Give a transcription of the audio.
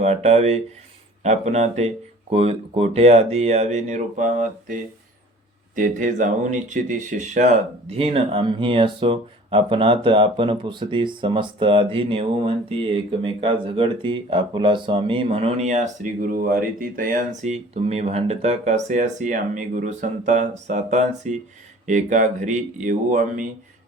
वाटावे आपणा ते. कोठे आधी यावे निरूपावे ते. तेथे जाऊन इच्छिती शिष्याधीन आम्ही असो. आपणात आपण पुसती समस्त आधी नेऊ म्हणती एकमेका झगडती. आपुला स्वामी म्हणून या श्री गुरु वारिती तयांसी. तुम्ही भांडता कासे असी आम्ही गुरु संता सातांसी. एका घरी येऊ आम्ही.